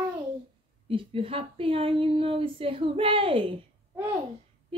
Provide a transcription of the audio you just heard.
If you're happy and you know it, say hooray. Hooray.